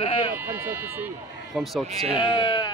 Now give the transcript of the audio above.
95. 95.